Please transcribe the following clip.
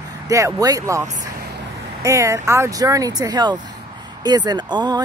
That weight loss and our journey to health is an